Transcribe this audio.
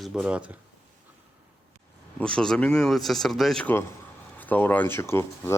Збирати. Ну що, замінили це сердечко в тауранчику.